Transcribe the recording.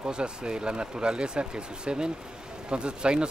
Cosas de la naturaleza que suceden. Entonces, pues ahí nos